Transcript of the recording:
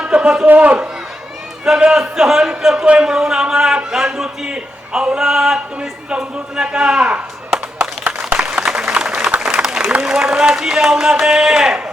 बसून सगळं सहन करतोय म्हणून आम्हाला गांडूची अवलाद तुम्ही समजूच नका. ही वडराची अवलाद आहे.